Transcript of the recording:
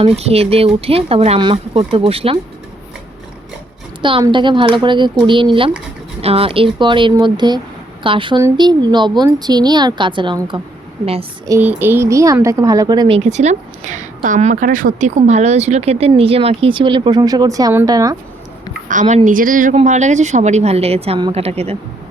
আমি খেয়ে দিয়ে উঠে তারপরে আম মাখা করতে বসলাম। তো আমটাকে ভালো করে আগে কুড়িয়ে নিলাম। এরপর এর মধ্যে কাসন্দি, লবণ, চিনি আর কাঁচা লঙ্কা, ব্যাস এই এই দিয়ে আমটাকে ভালো করে মেখেছিলাম। তো আম মাখাটা সত্যি খুব ভালো হয়েছিলো খেতে। নিজে মাখিয়েছি বলে প্রশংসা করছি এমনটা না, আমার নিজেরও যেরকম ভালো লেগেছে সবারই ভালো লেগেছে আম মাখাটা খেতে।